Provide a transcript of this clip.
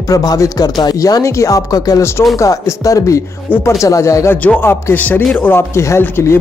प्रभावित करता है, यानी कि आपका कोलेस्ट्रॉल का स्तर भी ऊपर चला जाएगा, जो आपके शरीर और आपकी हेल्थ के लिए।